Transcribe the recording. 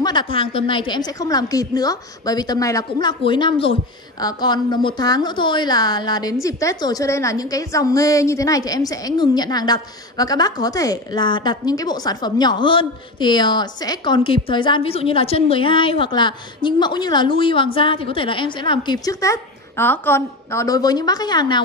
Mà đặt hàng tầm này thì em sẽ không làm kịp nữa, bởi vì tầm này là cũng là cuối năm rồi, còn một tháng nữa thôi là đến dịp Tết rồi, cho nên là những cái dòng nghê như thế này thì em sẽ ngừng nhận hàng đặt, và các bác có thể là đặt những cái bộ sản phẩm nhỏ hơn thì sẽ còn kịp thời gian, ví dụ như là chân 12 hoặc là những mẫu như là Louis Hoàng gia thì có thể là em sẽ làm kịp trước Tết. Đó, còn đó, đối với những bác khách hàng nào.